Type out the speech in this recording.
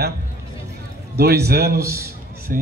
2 anos sem